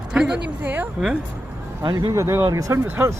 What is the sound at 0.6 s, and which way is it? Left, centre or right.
Speech, right.